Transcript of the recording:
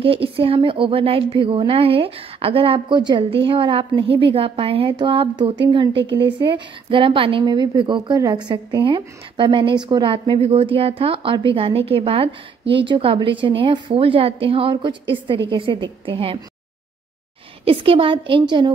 इसे हमें ओवरनाइट भिगोना है। अगर आपको जल्दी है और आप नहीं भिगा पाए हैं तो आप 2-3 घंटे के लिए इसे गर्म पानी में भी भिगो कर रख सकते हैं। पर मैंने इसको रात में भिगो दिया था और भिगाने के बाद ये जो काबुली चने हैं फूल जाते हैं और कुछ इस तरीके से दिखते हैं। इसके बाद इन चनों